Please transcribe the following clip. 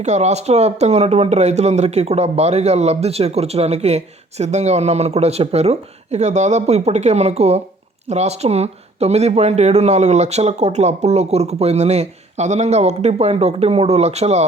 ఇక రాష్ట్ర వ్యాప్తంగా ఉన్నటువంటి రైతులందరికీ కూడా భారీగా లబ్ధి చేకూర్చడానికి సిద్ధంగా ఉన్నామని కూడా చెప్పారు. ఇక దాదాపు ఇప్పటికే మనకు రాష్ట్రం 9.74 లక్షల కోట్ల అప్పుల్లో కూరుకుపోయిందని, అదనంగా 1.13 లక్షల